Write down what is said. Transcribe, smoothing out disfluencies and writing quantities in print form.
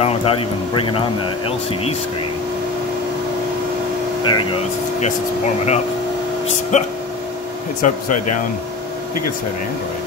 On without even bringing on the LCD screen. There it goes. I guess it's warming up. It's upside down. I think it said Android.